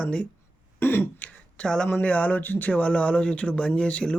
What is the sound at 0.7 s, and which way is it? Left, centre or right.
Throat clearing, left.